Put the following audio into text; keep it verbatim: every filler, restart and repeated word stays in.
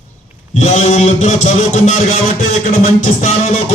ఇవాళ వీళ్ళిద్దరూ చదువుకున్నారు కాబట్టి ఇక్కడ మంచి స్థానంలో.